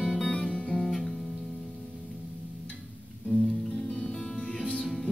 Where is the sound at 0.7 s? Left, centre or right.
Centre.